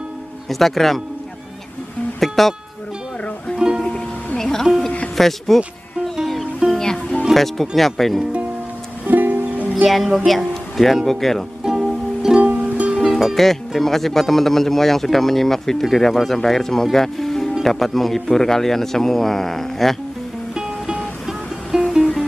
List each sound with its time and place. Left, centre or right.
0.5 s speech: centre
2.1 s music: centre
3.5 s music: centre
4.4 s music: centre
5.1 s speech: centre
6.7 s music: centre
7.3 s speech: centre
9.0 s music: right
9.8 s speech: centre
11.6 s music: centre
12.4 s music: right
13.0 s speech: centre
20.5 s music: centre